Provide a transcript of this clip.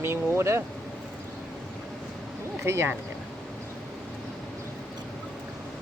มีงูเด้อ คือย้านกัน